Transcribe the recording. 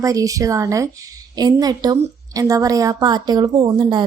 പരീക്ഷിച്ചതാണ്. എന്നിട്ടും എന്താ പറയുക, പാറ്റകൾ പോകുന്നുണ്ടായിരുന്നു.